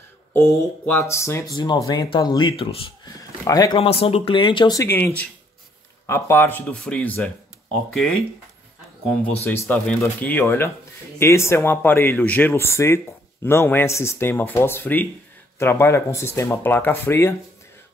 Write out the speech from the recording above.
Ou 490 litros. A reclamação do cliente é o seguinte: a parte do freezer, ok? Como você está vendo aqui, olha, esse é um aparelho gelo seco, não é sistema fosfree, trabalha com sistema placa fria.